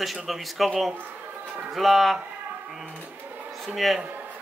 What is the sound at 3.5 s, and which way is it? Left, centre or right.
Speech, centre.